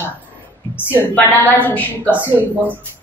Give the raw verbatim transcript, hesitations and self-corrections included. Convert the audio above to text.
Sio hivyo. Panda ngazi ushuka. Sio hivyo.